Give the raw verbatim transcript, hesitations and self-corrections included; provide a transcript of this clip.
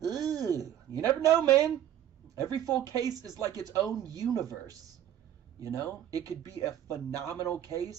Ooh, you never know, man. Every full case is like its own universe. You know, it could be a phenomenal case.